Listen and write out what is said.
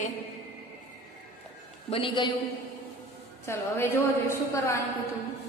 બની ગયું. ચાલો, હવે જોવો જોઈએ શું કરવાનું કીધું.